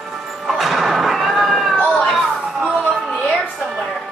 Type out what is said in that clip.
Oh, I flew him up in the air somewhere.